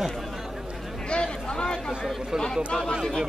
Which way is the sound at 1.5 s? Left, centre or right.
Left.